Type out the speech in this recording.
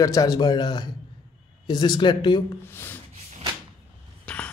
Charge बढ़ रहा है। Is this clear to you?